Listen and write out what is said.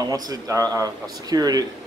Once I secured it,